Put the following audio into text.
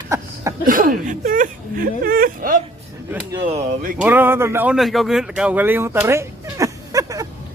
Up! Bingo, bingo. Mura man to nauna si kaugaling yung tari.